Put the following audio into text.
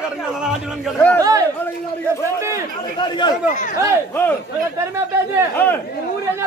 பெருமையா பேசு. ஊர் என்ன?